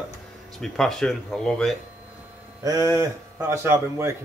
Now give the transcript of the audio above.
It's my passion, I love it. Like I say, I've been working